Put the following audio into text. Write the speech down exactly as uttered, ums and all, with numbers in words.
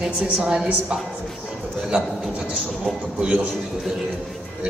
Nel senso agli spazi. Molto bella, infatti sono molto curioso di vedere.